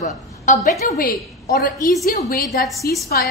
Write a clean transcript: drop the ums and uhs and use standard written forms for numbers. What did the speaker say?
A better way or an easier way that ceasefire